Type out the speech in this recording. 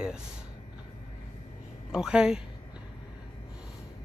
Okay?